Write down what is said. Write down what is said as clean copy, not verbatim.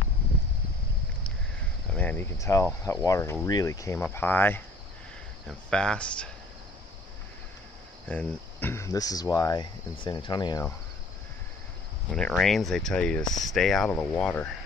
Oh man, you can tell that water really came up high and fast. And this is why in San Antonio, when it rains, they tell you to stay out of the water.